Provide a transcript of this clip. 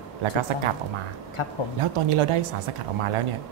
แล้วก็สกัดออกมา ครับผม แล้วตอนนี้เราได้สารสกัดออกมาแล้วเนี่ย